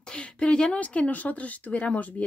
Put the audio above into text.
Pero ya no es que nosotros estuviéramos